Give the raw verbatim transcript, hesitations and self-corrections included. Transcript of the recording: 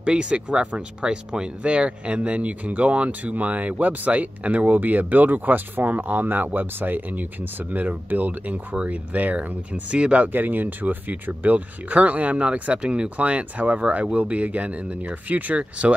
basic reference price point there, and then you can go on to my website and there will be a build request form on that website, and you can submit a build inquiry there, and we can see about getting you into a future build queue. Currently, I'm not accepting new clients. However, I will be again in the near future. So